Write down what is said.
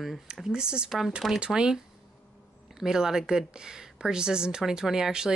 I think this is from 2020. Made a lot of good purchases in 2020 actually.